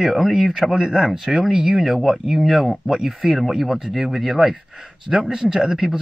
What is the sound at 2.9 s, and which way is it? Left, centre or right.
A man's voice, centre.